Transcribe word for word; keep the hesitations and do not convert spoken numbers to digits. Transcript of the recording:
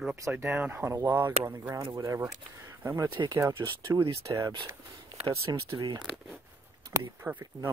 It upside down on a log or on the ground or whatever. I'm gonna take out just two of these tabs. That seems to be the perfect number.